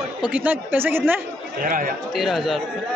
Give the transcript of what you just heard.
और कितना पैसे कितने? 13,000। 13,000 रुपये।